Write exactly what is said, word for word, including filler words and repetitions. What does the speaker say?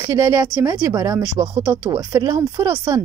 خلال اعتماد برامج وخطط توفر لهم فرصا.